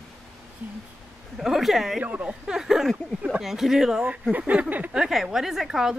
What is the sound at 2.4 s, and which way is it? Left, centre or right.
A woman's voice, centre.